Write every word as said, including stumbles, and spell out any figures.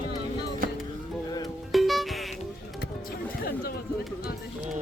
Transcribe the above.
절대 안 잡아주네. 아, 네.